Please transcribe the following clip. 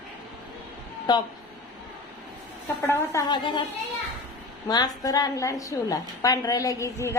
Top कपडा होता हा घरात, मग अस्तर आणला आणि शिवला. पांढऱ्या लगेच.